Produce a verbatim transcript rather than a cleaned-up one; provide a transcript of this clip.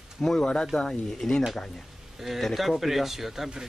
Muy barata y, y linda caña. Eh, está en Telescópica. precio, está en precio.